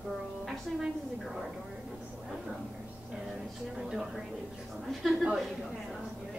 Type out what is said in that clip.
Girl. Actually, mine is a girl. Bar door is opening yours. And I don't have leaves on. Oh, you don't. Okay.